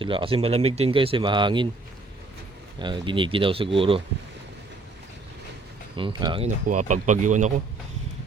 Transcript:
Sila. Kasi malamig din guys, eh, mahangin. Giniginaw siguro. Hangin, pumapagpag-iwan ako.